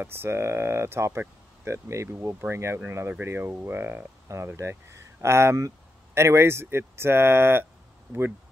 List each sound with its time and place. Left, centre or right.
0.0 s speech: right